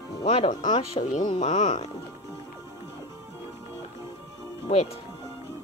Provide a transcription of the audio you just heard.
Why don't I show you mine? With.